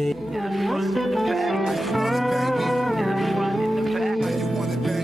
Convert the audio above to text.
In the front, in the back. In the front, in the back.